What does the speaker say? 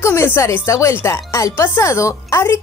Comenzar esta vuelta al pasado, Harry.